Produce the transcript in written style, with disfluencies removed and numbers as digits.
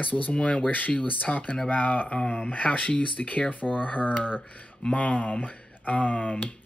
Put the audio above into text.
Was one where she was talking about how she used to care for her mom.